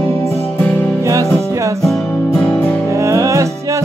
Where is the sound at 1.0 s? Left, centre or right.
Right.